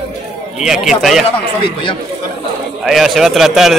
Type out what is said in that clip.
Y aquí está ya. Allá se va a tratar.